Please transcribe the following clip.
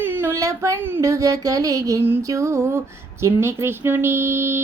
కన్నుల పండుగ కలిగించు చిన్ని కృష్ణుని.